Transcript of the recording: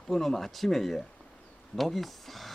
놓으면 아침에 예, 녹이 싹.